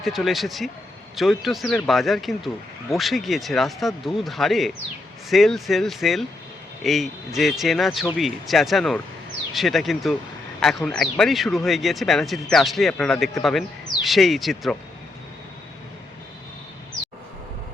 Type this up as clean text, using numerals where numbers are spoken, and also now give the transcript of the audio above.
চলে এসেছি। চৈত্র সেলের বাজার কিন্তু বসে গিয়েছে, রাস্তার দুধারে sell sell sell. এই যে চেনা ছবি চেঁচানোর, সেটা কিন্তু এখন একবারই শুরু হয়ে গিয়েছে। বেনাচিতিতে আসলেই আপনারা দেখতে পাবেন সেই চিত্র।